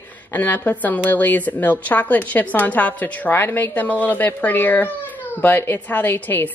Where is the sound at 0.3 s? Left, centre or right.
Left.